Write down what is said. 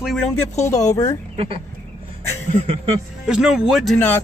We don't get pulled over. There's no wood to knock.